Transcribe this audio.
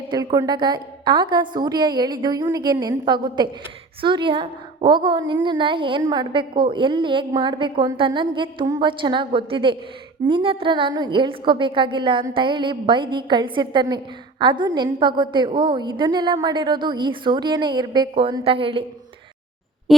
ತಿಳ್ಕೊಂಡಾಗ ಆಗ ಸೂರ್ಯ ಹೇಳಿದ್ದು ಇವನಿಗೆ ನೆನಪಾಗುತ್ತೆ. ಸೂರ್ಯ, ಹೋಗೋ, ನಿನ್ನನ್ನು ಏನು ಮಾಡಬೇಕು, ಎಲ್ಲಿ ಹೇಗೆ ಮಾಡಬೇಕು ಅಂತ ನನಗೆ ತುಂಬ ಚೆನ್ನಾಗಿ ಗೊತ್ತಿದೆ, ನಿನ್ನ ಹತ್ರ ನಾನು ಹೇಳ್ಸ್ಕೋಬೇಕಾಗಿಲ್ಲ ಅಂತ ಹೇಳಿ ಬೈದು ಕಳಿಸಿರ್ತಾನೆ. ಅದು ನೆನಪಾಗುತ್ತೆ, ಓ ಇದನ್ನೆಲ್ಲ ಮಾಡಿರೋದು ಈ ಸೂರ್ಯನೇ ಇರಬೇಕು ಅಂತ ಹೇಳಿ.